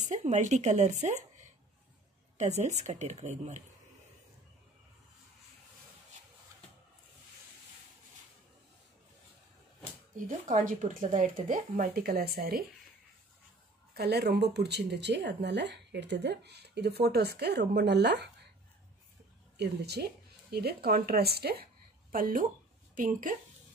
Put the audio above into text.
Multi colours tassels கட்டியிருக்கிறோம் இது மாதிரி. இது காஞ்சிபுரத்தில் தான் எடுத்தது. Multi colour saree. Colour ரொம்ப பிடிச்சிருந்துச்சு, அதனால எடுத்தது. இது ஃபோட்டோஸ்க்கு ரொம்ப நல்லா இருந்துச்சு. இது கான்ட்ராஸ்ட்டு பல்லு பிங்க்கு.